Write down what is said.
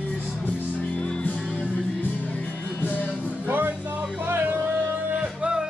Corn's on fire!